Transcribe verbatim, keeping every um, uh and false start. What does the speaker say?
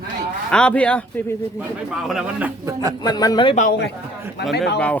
อ้าวพี่เอาพี่พี่พี่พี่ ไม่เบานะมันหนัก มันมันมันไม่เบาไง มันไม่เบา